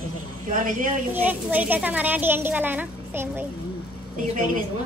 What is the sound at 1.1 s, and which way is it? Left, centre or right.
Speech, centre.